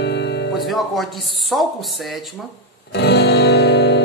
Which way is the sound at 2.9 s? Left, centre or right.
Left.